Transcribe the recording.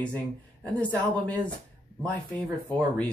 And this album is my favorite for a reason.